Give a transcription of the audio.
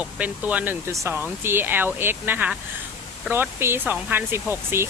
เป็นตัว 1.2 GLX นะคะ รถปี 2016 สี